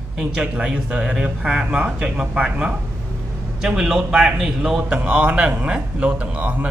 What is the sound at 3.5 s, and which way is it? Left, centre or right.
Speech, centre.